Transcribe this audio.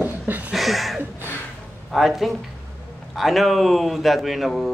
I know that we're in a